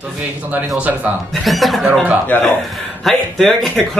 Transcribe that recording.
突撃隣のおしゃれさんやろうか。やろう。はい、というわけでこ